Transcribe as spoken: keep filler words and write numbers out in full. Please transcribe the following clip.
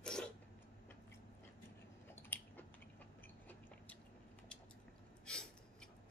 (no speech)